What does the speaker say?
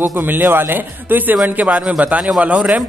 को मिलने वाले हैं। तो इस इवेंट के बारे में बताने वाला हूँ। रैम।